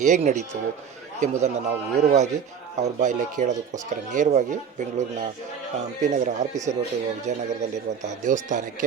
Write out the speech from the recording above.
ಹೇಗೆ ನಡೀತು ಎಂಬುದನ್ನು ನಾವು ವಿವರವಾಗಿ ಅವ್ರ ಬಾಯಲ್ಲೇ ಕೇಳೋದಕ್ಕೋಸ್ಕರ ನೇರವಾಗಿ ಬೆಂಗಳೂರಿನ ಹಂಪಿನಗರ RPC road ವಿಜಯನಗರದಲ್ಲಿರುವಂತಹ ದೇವಸ್ಥಾನಕ್ಕೆ.